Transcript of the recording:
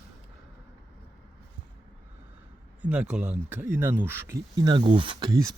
I na kolanka, i na nóżki, i na główkę, i z